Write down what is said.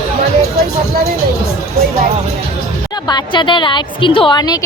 বাচ্চাদের রাইডস কিন্তু অনেক।